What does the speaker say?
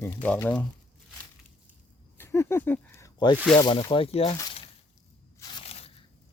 นี่ดอกหนึ่ง คอยเคลียร์บัดนี้คอยเคลียร์